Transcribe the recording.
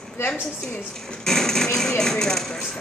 The M16 is mainly a 3-round burst.